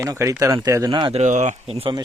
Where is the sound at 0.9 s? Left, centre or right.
Right.